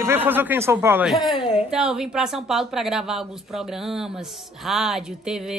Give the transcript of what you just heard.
Veio fazer o que em São Paulo aí? Então, eu vim pra São Paulo pra gravar alguns programas, rádio, TV.